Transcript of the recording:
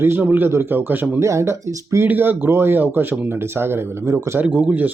రీజనబుల్గా దొరికే అవకాశం ఉంది అండ్ స్పీడ్గా గ్రో అయ్యే అవకాశం ఉందండి సాగర్ హైవేలో. మీరు ఒకసారి గూగుల్.